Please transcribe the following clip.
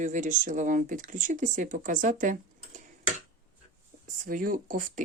Вирішила вам підключитися і показати свою кофтину.